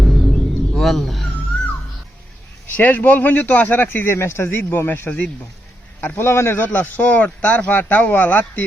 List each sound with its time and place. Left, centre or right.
0.0 s music: centre
2.6 s speech: left
3.8 s a man's voice: left
5.0 s speech: left
6.0 s a man's voice: left
6.7 s speech: left